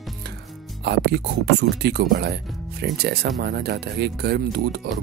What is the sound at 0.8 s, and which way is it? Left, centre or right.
Speech, right.